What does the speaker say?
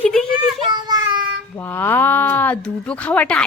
দেখি দেখি, বাহ, দুটো খাওয়াটা।